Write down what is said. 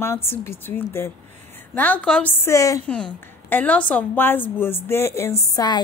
Mounting between them. Now come say a lot of gbas dey inside.